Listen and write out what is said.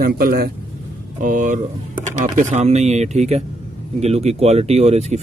Sample है और आपके सामने ही है ये, ठीक है। ग्लू की क्वालिटी और इसकी।